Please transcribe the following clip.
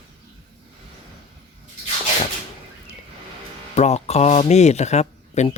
ครับ ปลอกคอมีดนะครับ เป็น